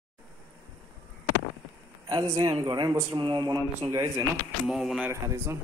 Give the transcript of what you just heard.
आज चाहिँ हामी घरमै बसेर मोमो बनाउँदैछौँ गाइज होइन, मोमो बनाएर खाँदैछौँ।